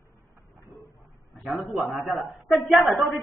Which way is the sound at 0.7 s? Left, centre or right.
Left.